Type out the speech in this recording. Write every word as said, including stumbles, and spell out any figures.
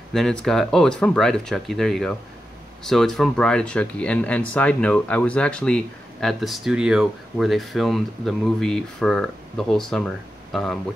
Then it's got, oh, it's from Bride of Chucky. There you go. So it's from Bride of Chucky. And, and side note, I was actually at the studio where they filmed the movie for the whole summer, um, which